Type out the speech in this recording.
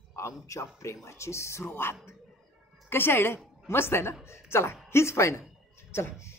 आमच्या प्रेमाची सुरुवात. कशी आयडिया? मस्त आहे ना? चला, हीच फायनल. चला.